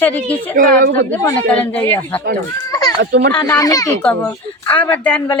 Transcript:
গেছে, তার জন্য মনে করেন যে ইয়া হতো। আর আমি কি করবো? আবার দেন বলে।